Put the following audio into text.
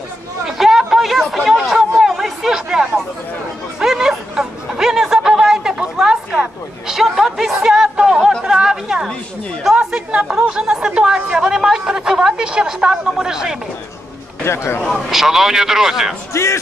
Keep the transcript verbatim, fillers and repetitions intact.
Я поясню, чому ми всі ждемо. Ви не, ви не забувайте, будь ласка, що до десятого травня досить напружена ситуація. Вони мають працювати ще в штатному режимі. Дякую. Шановні друзі,